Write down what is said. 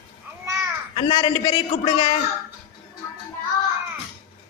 அண்ணா ரெண்டு பேரையும் கூப்பிடுங்க.